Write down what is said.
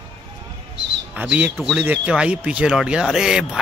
अभी एक टुकड़ी देख के भाई पीछे लौट गया। अरे भाई।